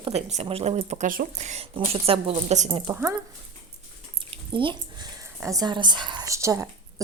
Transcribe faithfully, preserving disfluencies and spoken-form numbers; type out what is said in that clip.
Подивимося, можливо, і покажу, тому що це було б досить непогано. І зараз ще.